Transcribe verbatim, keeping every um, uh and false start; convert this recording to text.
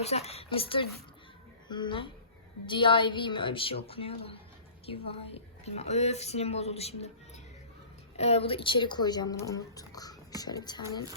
Yoksa mister ne? D I V mi? Öyle bir şey okunuyor da. D I V. Bilmem. Öf, sinirim bozuldu şimdi. Ee, bu da içeri koyacağım, bunu unuttuk. Şöyle bir tane.